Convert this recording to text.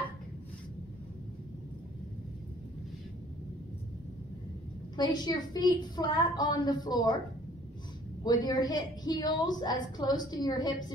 Place your feet flat on the floor with your heels as close to your hips.